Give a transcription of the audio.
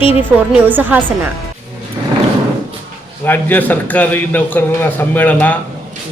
TV4 news, Hassan. ರಾಜ್ಯ ಸರ್ಕಾರಿ ನೌಕರರ ಸಮ್ಮೇಳನ.